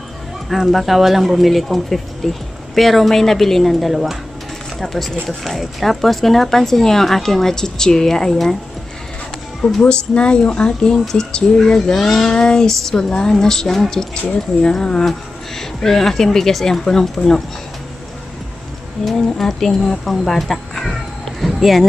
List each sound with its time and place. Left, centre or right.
0.7 s speech: centre
9.8 s a woman's voice: left
19.3 s speech: centre
21.4 s a sound: centre